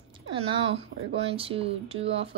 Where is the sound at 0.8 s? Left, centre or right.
Centre.